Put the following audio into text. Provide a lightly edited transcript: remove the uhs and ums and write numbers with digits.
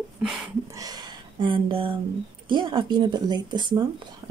And yeah, I've been a bit late this month.